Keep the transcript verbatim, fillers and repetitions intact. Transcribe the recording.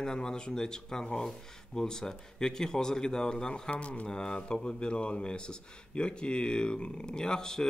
Aynan mana shunday chiqqan hol bo'lsa yoki hozirgi davrdan ham topib bera olmaysiz yoki yaxshi.